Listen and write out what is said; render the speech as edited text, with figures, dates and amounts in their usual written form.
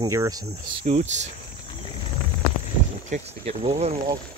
And give her some scoots, some kicks to get moving. We'll